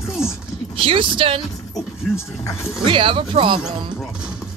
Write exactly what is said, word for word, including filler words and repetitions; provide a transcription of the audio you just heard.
Houston! Oh, Houston. We have a problem. Problem.